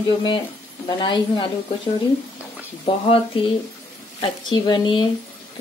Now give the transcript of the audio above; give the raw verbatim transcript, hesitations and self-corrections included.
जो मैं बनाई हूँ आलू कचौड़ी बहुत ही अच्छी बनी है।